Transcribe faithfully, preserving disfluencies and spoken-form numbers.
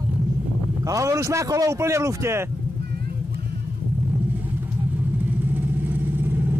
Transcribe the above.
A on už má kolo úplně v luftě.